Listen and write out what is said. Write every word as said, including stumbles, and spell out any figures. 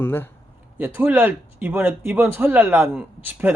네. 예, 토요일 날 이번에 이번 설날 난 집회.